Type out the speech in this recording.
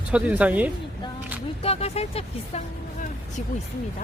첫인상이? 물가가 살짝 비싸지고 있습니다.